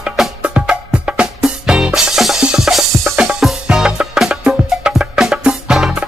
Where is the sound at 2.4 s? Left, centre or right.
Centre.